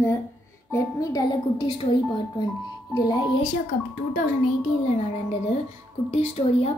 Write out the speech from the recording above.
Let me tell a குட்டி story part 1. இதில் Asia cup 2018 நடந்தது குட்டி ஸ்டோரியாக.